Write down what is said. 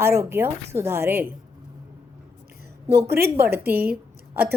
आरोग्य सुधारेल. नोकरीत बढती.